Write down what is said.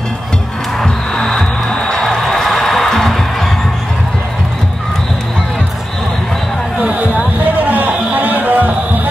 それではパレード。